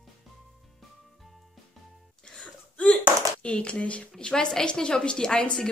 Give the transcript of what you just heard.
Eklig. Ich weiß echt nicht, ob ich die Einzige